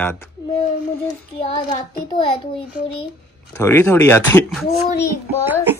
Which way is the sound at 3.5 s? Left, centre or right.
Centre.